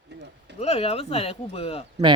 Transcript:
เลยเอาไปใส่ในคู่เบอร์